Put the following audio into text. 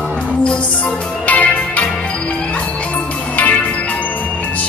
Mùa xuân.